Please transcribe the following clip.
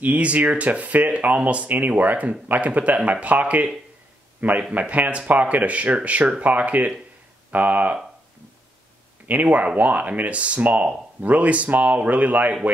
Easier to fit almost anywhere. I can put that in my pocket, my pants pocket, a shirt pocket, anywhere I want. I mean, it's small, really small, really lightweight.